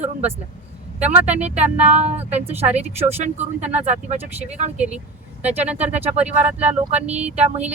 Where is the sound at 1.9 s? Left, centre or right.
Right.